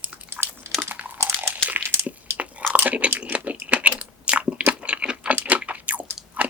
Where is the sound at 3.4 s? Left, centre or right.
Right.